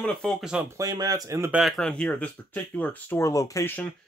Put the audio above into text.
I'm going to focus on playmats in the background here at this particular store location.